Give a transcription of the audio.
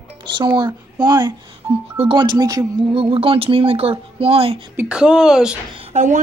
Somewhere. Why? We're going to meet you. We're going to meet my girl. Why? Because I want.